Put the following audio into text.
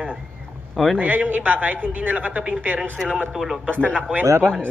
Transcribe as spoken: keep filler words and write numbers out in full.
Okay na. Kaya yung iba, kahit hindi nila katabi yung parents nila matulog, basta Wala pa. nakwentuhan.